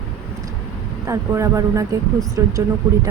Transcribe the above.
তারপর আবার ওনাকে খুচরোর জন্য 20 টাকা।